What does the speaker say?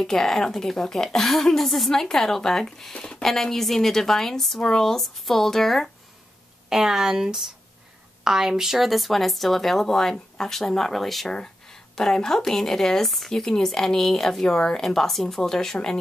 I don't think I broke it. This is my Cuttlebug, and I'm using the Divine Swirls folder, and I'm sure this one is still available. I'm not really sure, but I'm hoping it is. You can use any of your embossing folders from any